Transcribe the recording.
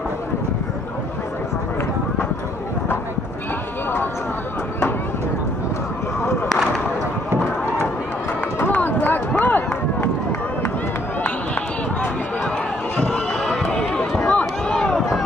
Come on, Zach, push! Come on.